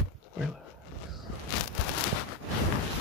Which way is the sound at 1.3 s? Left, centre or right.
Left.